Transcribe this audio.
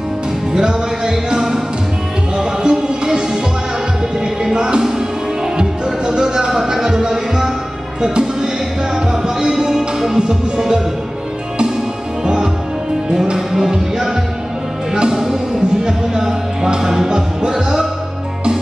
Ira ama ira ina, ba wa'atumbu Yesu So'aya andrö Betelehema, itörö tödöda ba tanggal 25, terkhusus ya'ita Bapak Ibu, omuso-muso dödö. Ba börö yakin, Natal khususnya khöda ba tanö Basu. Börö da'ö,